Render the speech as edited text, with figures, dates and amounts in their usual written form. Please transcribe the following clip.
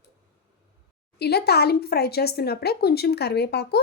ఇలా తాలింపు ఫ్రై చేస్తున్నప్పుడే కొంచెం కరివేపాకు,